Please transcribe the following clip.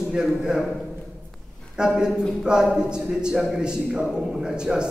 Ne rugăm ca pentru toate cele ce am greșit ca om în această